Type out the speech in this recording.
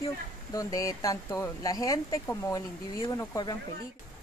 Donde tanto la gente como el individuo no corran peligro.